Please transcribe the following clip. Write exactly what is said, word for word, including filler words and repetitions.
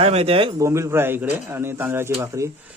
काय माहिती आहे, बोंबील फ्राय आहे इकडे आणि तांदळाची भाकरी.